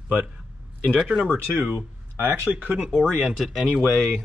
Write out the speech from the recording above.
But injector number 2, I actually couldn't orient it any way.